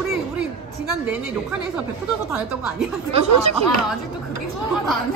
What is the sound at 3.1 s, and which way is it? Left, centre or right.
Speech, centre.